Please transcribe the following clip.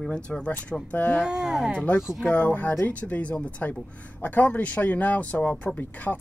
We went to a restaurant there, and a local girl had each of these on the table. I can't really show you now, so I'll probably cut